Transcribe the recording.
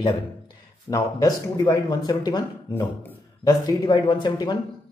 11. Now, does 2 divide 171? No. Does 3 divide 171?